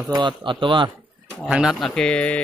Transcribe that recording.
So atovar. Thangnat ake.